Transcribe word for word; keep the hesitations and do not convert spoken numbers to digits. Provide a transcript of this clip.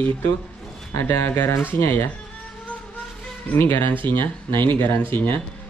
Itu ada garansinya ya. Ini garansinya. Nah, ini garansinya.